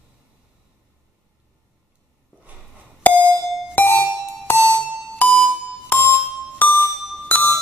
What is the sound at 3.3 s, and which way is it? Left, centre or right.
Music, left.